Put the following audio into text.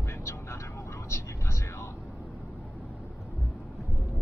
왼쪽 나들목으로 진입하세요.